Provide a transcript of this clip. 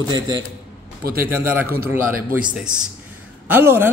Potete andare a controllare voi stessi. Allora.